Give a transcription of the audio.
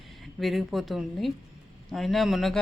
విరిగిపోతుంది. అయినా మునగ.